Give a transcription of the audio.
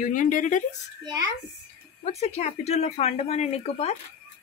Union territories? Yes. What's the capital of Andaman and Nicobar?